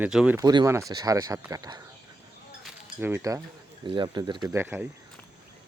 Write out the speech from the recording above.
জমির পরিমাণ আছে 7.5 কাঠা। জমিটা এই যে আপনাদেরকে দেখাই।